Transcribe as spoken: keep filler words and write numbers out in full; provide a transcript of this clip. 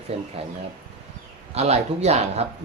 เฟรมแข็งนะครับ อะไหล่ทุกอย่างครับ